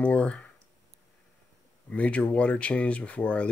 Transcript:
More major water change before I